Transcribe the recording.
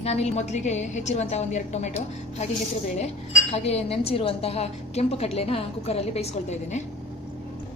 ನಾನಿಲ್ಲಿ ಮೊದಲಿಗೆ ಹೆಚ್ಚಿರುವಂತಹ ಒಂದೆರಡು ಟೊಮೆಟೊ, ಹಾಗೆ ಹೆಸರುಬೇಳೆ, ಹಾಗೆ ನೆನೆಸಿರುವಂತಹ ಕೆಂಪು ಕಡಲೆನ ಕುಕ್ಕರಲ್ಲಿ ಬೇಯಿಸ್ಕೊಳ್ತಾ ಇದ್ದೇನೆ.